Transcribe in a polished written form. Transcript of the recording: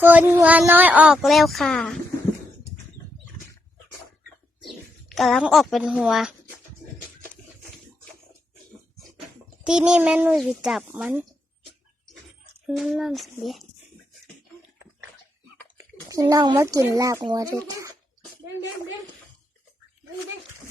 คนงัวน้อยออกแล้วค่ะ กำลังออกเป็นหัว ที่นี่แม่นุ้ยไปจับมัน นั่นๆ สิ พี่น้องมากินลาบงัวด้วยจ้ะ